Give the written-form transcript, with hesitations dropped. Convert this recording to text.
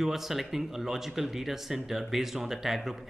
You are selecting a logical data center based on the tag group.